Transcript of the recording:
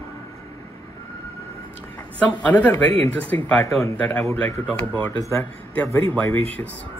Some another very interesting pattern that I would like to talk about is that they are very vivacious.